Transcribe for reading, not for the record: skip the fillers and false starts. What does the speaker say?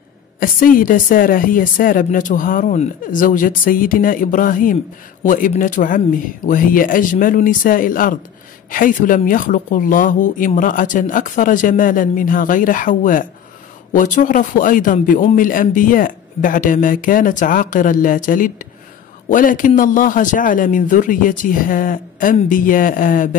السيدة سارة هي سارة ابنة هارون، زوجة سيدنا إبراهيم وابنة عمه، وهي أجمل نساء الأرض، حيث لم يخلق الله امرأة أكثر جمالا منها غير حواء. وتعرف أيضا بأم الأنبياء بعدما كانت عاقرا لا تلد، ولكن الله جعل من ذريتها أنبياء.